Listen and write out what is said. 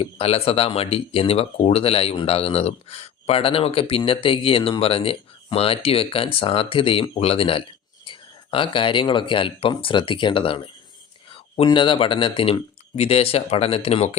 അലസത, മടി എന്നിവ കൂടുതലായി ഉണ്ടാകുന്നതും പഠനമൊക്കെ പിന്നത്തേക്ക് എന്നും പറഞ്ഞ് മാറ്റിവെക്കാൻ സാധ്യതയും ഉള്ളതിനാൽ ആ കാര്യങ്ങളൊക്കെ അല്പം ശ്രദ്ധിക്കേണ്ടതാണ്. ഉന്നത പഠനത്തിനും വിദേശ പഠനത്തിനുമൊക്കെ.